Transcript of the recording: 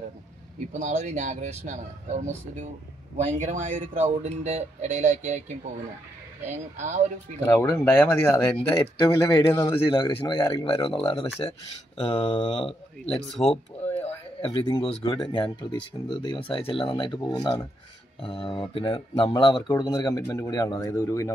ഇപ്പൊ നാളെ ഒരു ഇനാഗ്രേഷൻ ആണ്. ഓൾമോസ്റ്റ് ഒരു ഭയങ്കരമായ ഒരു ക്രൗഡിന്റെ ഇടയിലാക്കിയായിരിക്കും പോകുന്നത്. ആ ഒരു ഫീൽ. ക്രൗഡ് ഉണ്ടായാൽ മതി. അത് എന്റെ ഏറ്റവും വലിയ പേടി എന്താണെന്ന് വെച്ചാൽ ഇനോഗ്രേഷൻ പോയി ആരെങ്കിലും വരുമോ എന്നുള്ളതാണ്. പക്ഷേ let's hope everything goes good. ഞാൻ പ്രതീക്ഷിക്കുന്നത് ദൈവം സഹായിച്ചെല്ലാം നന്നായിട്ട് പോകുന്നതാണ്. പിന്നെ നമ്മൾ അവർക്ക് കൊടുക്കുന്ന ഒരു കമ്മിറ്റ്മെൻറ്റ് കൂടിയാണല്ലോ. അതായത് ഒരു.